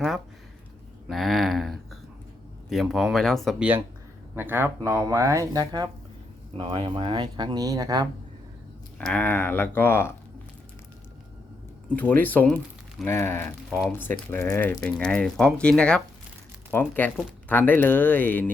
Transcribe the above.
ครับ นะ เตรียมพร้อมไว้แล้วเสบียงนะครับ หน่อไม้นะครับ หน่อไม้ครั้งนี้นะครับ แล้วก็ ถั่วลิสงนะพร้อมเสร็จเลยเป็นไง พร้อมกินนะครับ พร้อมแกะปุ๊บทานได้เลย